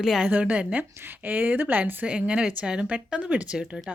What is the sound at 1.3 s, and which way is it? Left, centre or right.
Speech, right.